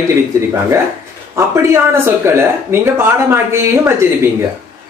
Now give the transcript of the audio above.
பயிற்றுவிச்சிருப்பாங்க. அப்படியான சொற்களை நீங்க பாடமாக்கியும் வச்சிருப்பீங்க.